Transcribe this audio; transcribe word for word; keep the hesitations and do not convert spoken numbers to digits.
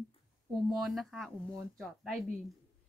อุโมงค์นะคะ อุโมงค์เจาะใต้ดิน